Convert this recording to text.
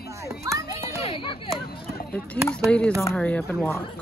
If these ladies don't hurry up and walk.